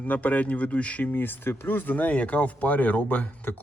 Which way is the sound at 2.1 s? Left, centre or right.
Left.